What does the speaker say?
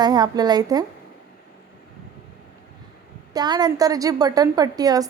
आहे आपल्याला इथे. त्यानंतर जी बटन पट्टी असते.